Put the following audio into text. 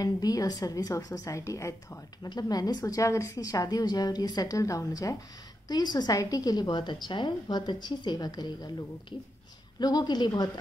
And be a service of society, I thought. मतलब मैंने सोचा अगर इसकी शादी हो जाए और ये सेटल डाउन हो जाए तो ये सोसाइटी के लिए बहुत अच्छा है, बहुत अच्छी सेवा करेगा लोगों की, लोगों के लिए बहुत।